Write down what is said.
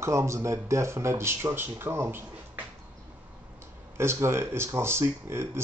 Comes and that death and that destruction comes, it's gonna seek.